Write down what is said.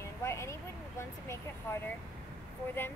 Why anyone would want to make it harder for them.